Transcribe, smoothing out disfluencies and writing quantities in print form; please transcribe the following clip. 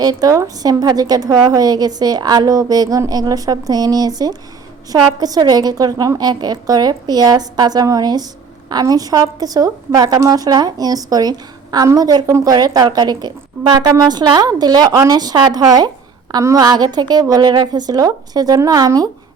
এই তো সেম ভাজিটা ধোয়া হয়ে গেছে, আলু বেগুন এগুলো সব ধুয়ে নিয়েছি। সব কিছু রেডি করলাম এক এক করে। পেঁয়াজ, কাঁচামরিচ, আমি সব কিছু বাটা মশলা ইউজ করি। আম্মু যেরকম করে তরকারিকে বাটা মশলা দিলে অনেক স্বাদ হয়, আম্মু আগে থেকে বলে রেখেছিল, সেজন্য আমি।